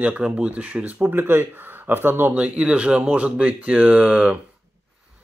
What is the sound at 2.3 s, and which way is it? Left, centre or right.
Speech, centre.